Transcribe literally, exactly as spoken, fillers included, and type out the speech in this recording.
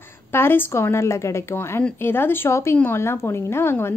Paris கார்னரில் கிடைக்கும். And ஏதாவது ஷாப்பிங் மால்லாம் போனீங்கன்னா அங்கே வந்து.